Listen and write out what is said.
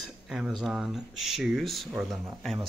Amazon shoes, or the Amazon.